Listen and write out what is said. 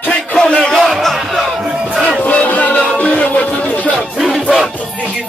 Can't call it up.